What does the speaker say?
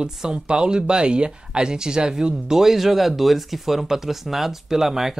De São Paulo e Bahia, a gente já viu dois jogadores que foram patrocinados pela marca.